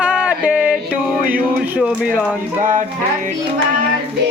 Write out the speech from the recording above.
Birthday to you, Samiran. Birthday.